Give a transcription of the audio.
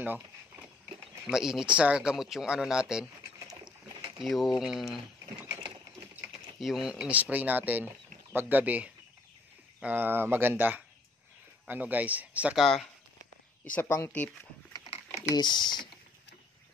Ano, mainit sa gamot yung ano natin, yung in-spray natin paggabi, maganda. Ano guys, saka isa pang tip is